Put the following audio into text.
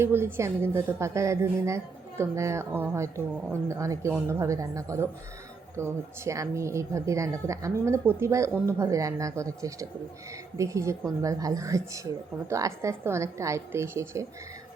বলেছি আমি কিন্তু অত পাকা রাঁধুনি না, তোমরা হয়তো অনেকে অন্যভাবে রান্না করো। তো হচ্ছে আমি এইভাবে রান্না করি, আমি মানে প্রতিবার অন্যভাবে রান্না করার চেষ্টা করি, দেখি যে কোনবার ভালো হচ্ছে এরকম। তো আস্তে আস্তে অনেকটা আয়ত্তে এসেছে।